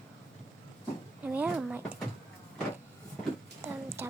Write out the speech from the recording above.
နာမည်ကတော့မိုက်တယ်တမ်။